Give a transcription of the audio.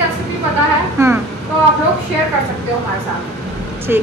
Recipe पता है तो आप लोग शेयर कर सकते हो हमारे साथ। ठीक।